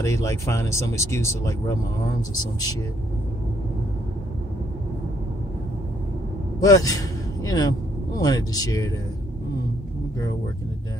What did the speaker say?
They like finding some excuse to like rub my arms or some shit. But, you know, I wanted to share that. I'm a girl working it down.